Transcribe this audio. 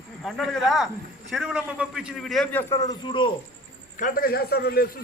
అన్నాడు కదా. చెరువులమ్మ పంపించింది, వీడు ఏం చేస్తాడో చూడు, కరెక్ట్గా చేస్తాడో లేదు.